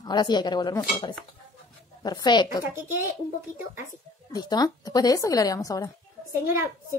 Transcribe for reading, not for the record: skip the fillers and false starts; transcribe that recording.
Ahora sí hay que revolver mucho, me parece. Perfecto. Hasta que quede un poquito así. Listo. Después de eso, ¿qué le agregamos ahora? Señora.